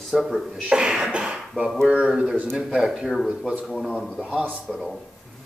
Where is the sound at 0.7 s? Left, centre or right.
Centre.